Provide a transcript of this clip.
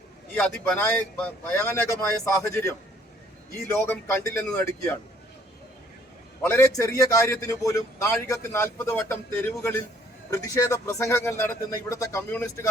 ഈ അതിഭയാനകമായ സാഹചര്യം ഈ ലോകം കണ്ടില്ലെന്ന് നടിക്കുകയാണ്. വളരെ ചെറിയ കാര്യത്തിന് പോലും നാഴികക്ക് 40 വട്ടം തെരുവുകളിൽ പ്രതിഷേധ പ്രസംഗങ്ങൾ നടത്തുന്ന ഇവിടുത്തെ കമ്മ്യൂണിസ്റ്റുകാർ.